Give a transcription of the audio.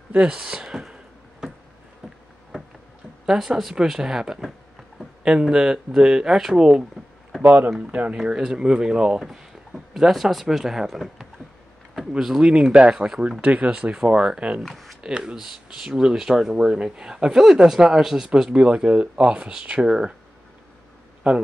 That's not supposed to happen. And the actual bottom down here isn't moving at all. But that's not supposed to happen. It was leaning back like ridiculously far, and it was just really starting to worry me. I feel like that's not actually supposed to be like an office chair. I don't know.